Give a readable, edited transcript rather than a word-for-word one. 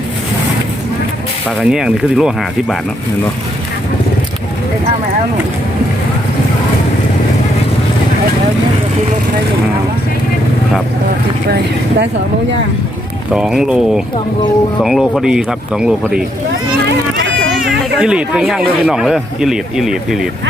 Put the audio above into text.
ปลากระแยงนี่คือสิโล50 บาทเนาะเห็นบ่ เอาไหมเอาหนู ครับ ไปได้2 โลย่าง 2 โล 2 โล 2 โลพอดีครับ2 โลพอดี อีหลีดเป็นย่างเลยพี่น้องเลยอีหลีดอีหลีดอีหลีด